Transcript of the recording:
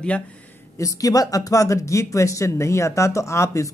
दिया। इसके बाद अथवा अगर ये क्वेश्चन नहीं आता तो आप इसको।